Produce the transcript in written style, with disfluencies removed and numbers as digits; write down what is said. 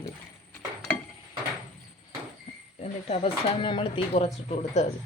എന്നിട്ട് അവസാനം നമ്മൾ തീ കുറച്ചിട്ട് കൊടുത്താൽ മതി.